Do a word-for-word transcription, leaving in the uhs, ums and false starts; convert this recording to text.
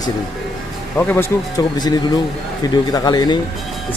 Sini. Oke bosku, cukup di sini dulu video kita kali ini.